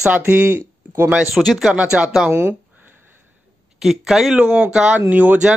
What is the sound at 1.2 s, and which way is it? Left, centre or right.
Speech, centre.